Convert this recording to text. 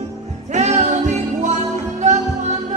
Tell me quando, quando.